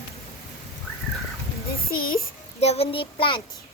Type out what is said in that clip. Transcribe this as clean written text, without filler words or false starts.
This is Javanti plant.